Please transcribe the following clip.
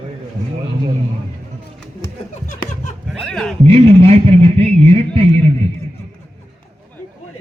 மீண்டும் வாய்ப்பு பெற்று 2-2.